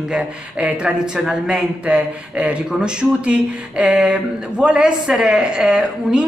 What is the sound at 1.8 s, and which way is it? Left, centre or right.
Speech, right.